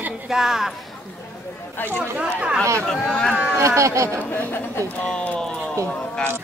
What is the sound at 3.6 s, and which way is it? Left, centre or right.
Speech, right.